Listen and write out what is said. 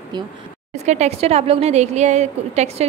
हूँ। इसका टेक्सचर आप लोग ने देख लिया है, टेक्सचर।